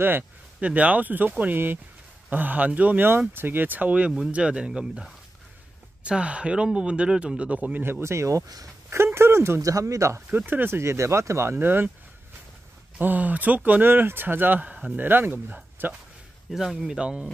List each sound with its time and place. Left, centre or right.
0.0 s a sound: right
0.7 s speech: right
6.0 s speech: centre
7.8 s speech: right
8.9 s speech: right
9.6 s speech: right
10.3 s speech: right
10.8 s speech: right
11.5 s speech: right
13.0 s speech: right
15.0 s speech: right
16.4 s speech: centre